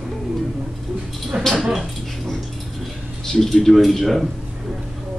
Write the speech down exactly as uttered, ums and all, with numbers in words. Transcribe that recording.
Seems to be doing the job.